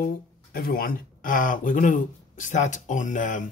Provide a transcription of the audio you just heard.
Everyone, we're going to start on